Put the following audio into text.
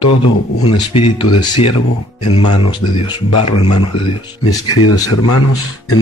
Todo un espíritu de siervo en manos de Dios, barro en manos de Dios. Mis queridos hermanos, en